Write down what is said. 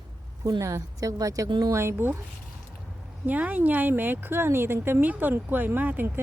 พุ้นน่ะ จักว่าจักหน่วยบุ ใหญ่ใหญ่แหม เครือนี่ตั้งแต่มีต้นกล้วยมาตั้งแต